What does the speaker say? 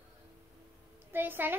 Tulisannya.